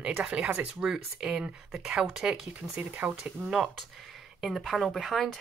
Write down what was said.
It definitely has its roots in the Celtic. You can see the Celtic knot in the panel behind.